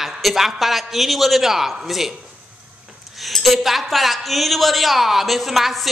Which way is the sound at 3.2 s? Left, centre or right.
Centre.